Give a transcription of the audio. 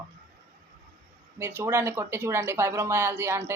మీరు చూడండి, కొట్టి చూడండి ఫైబ్రోమయాల్జియా అంటే.